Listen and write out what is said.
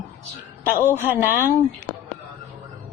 Tauhan ng